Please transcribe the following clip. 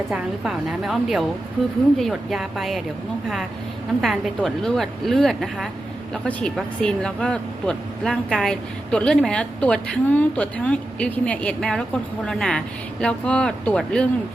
จางหรือเปล่านะแม่อ้อมเดี๋ยวเพิ่งจะหยดยาไปอ่ะเดี๋ยวต้องพาน้ำตาลไปตรวจเลือดนะคะ แล้วก็ฉีดวัคซีนแล้วก็ตรวจร่างกายตรวจเลือดหมายถึงตรวจทั้งลิวคีเมียเอดส์แมวแล้วก็โคโรนาแล้วก็ตรวจเรื่อง